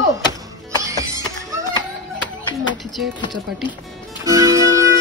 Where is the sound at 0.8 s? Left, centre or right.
Centre.